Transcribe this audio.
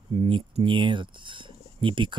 Не пекарня.